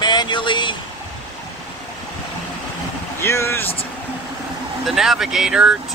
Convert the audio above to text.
Manually used the navigator.